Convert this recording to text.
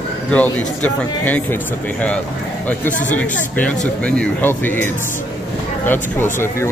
Look at all these different pancakes that they have. Like, this is an expansive menu, Healthy Eats. That's cool. So if you're